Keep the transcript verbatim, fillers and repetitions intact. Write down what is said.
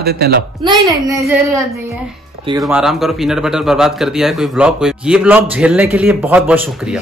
देते हैं, लाओ। नहीं नहीं नहीं, जरूरत नहीं है। ठीक है, तुम आराम करो। पीनट बटर बर्बाद कर दिया है कोई व्लॉग, कोई ये व्लॉग झेलने के लिए बहुत बहुत शुक्रिया।